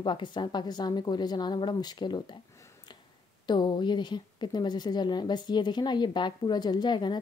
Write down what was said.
पाकिस्तान में कोयले जलाना बड़ा मुश्किल होता है। तो ये देखें कितने मज़े से जल रहे हैं। बस ये देखें ना, ये बैग पूरा जल जाएगा ना।